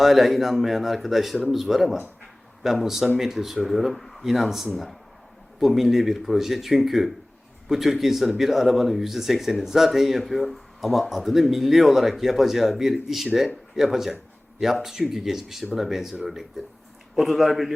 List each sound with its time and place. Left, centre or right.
0.0 s speech: centre